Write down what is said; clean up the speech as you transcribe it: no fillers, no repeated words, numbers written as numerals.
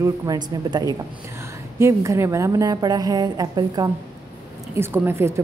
ज़रूर कमेंट्स में बताइएगा। ये घर में बना बनाया पड़ा है एप्पल का, इसको मैं फेस पे।